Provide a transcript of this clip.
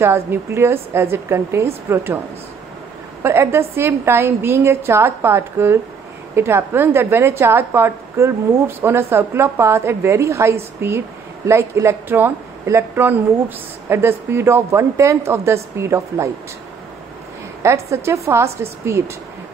Charged nucleus as it contains protons. But at the same time, being a charged particle, it happens that when a charged particle moves on a circular path at very high speed, like electron, electron moves at the speed of 1/10 of the speed of light. At such a fast speed,